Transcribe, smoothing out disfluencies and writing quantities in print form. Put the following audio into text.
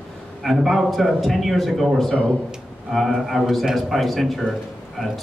And about 10 years ago or so, I was asked by Accenture